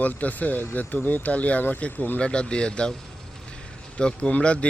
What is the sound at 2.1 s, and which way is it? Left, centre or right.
Speech, left.